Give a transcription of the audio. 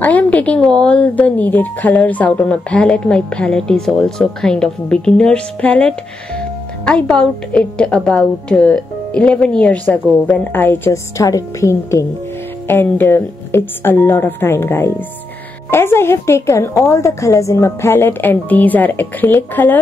I am taking all the needed colors out on my palette. My palette is also kind of beginner's palette. I bought it about 11 years ago when I just started painting, and it's a lot of time, guys. As I have taken all the colors in my palette, and these are acrylic colors.